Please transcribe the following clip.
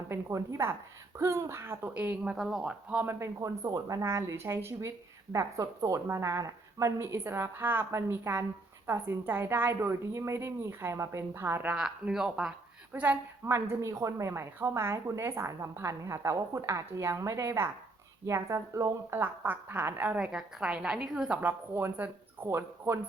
เป็นคนที่แบบพึ่งพาตัวเองมาตลอด พอมันเป็นคนโสดมานานหรือใช้ชีวิตแบบโสดๆมานานอ่ะ มันมีอิสรภาพ มันมีการตัดสินใจได้โดยที่ไม่ได้มีใครมาเป็นภาระนึกออกปะเพราะฉะนั้นมันจะมีคนใหม่ ๆ เข้ามาให้คุณได้สานสัมพันธ์ค่ะ แต่ว่าคุณอาจจะยังไม่ได้แบบ อยากจะลงหลักปักฐานอะไรกับใครนะ อันนี้คือสำหรับคน